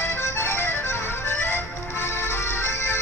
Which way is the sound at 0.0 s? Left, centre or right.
Left.